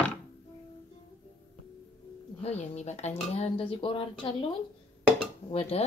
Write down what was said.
ይኸው የሚበቃኝን ያህል እንደዚህ ቆራርጫለሁኝ። ወደ